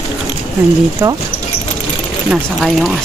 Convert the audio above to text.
Nandito. Nasa kayong.